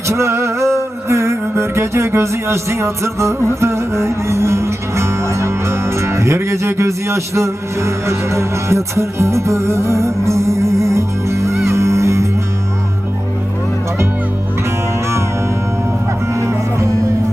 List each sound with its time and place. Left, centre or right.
0.1 s music: right
16.3 s music: right